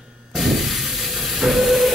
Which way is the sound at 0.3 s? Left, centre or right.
Centre.